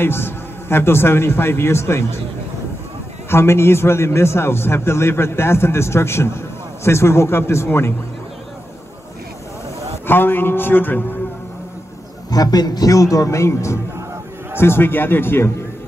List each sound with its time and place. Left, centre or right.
0.0 s a man's voice: left
3.3 s a man's voice: left
10.0 s a man's voice: left
12.3 s a man's voice: left
14.6 s a man's voice: left